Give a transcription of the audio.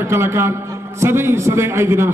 कलाकार सधैँ सधैँ आइदिन।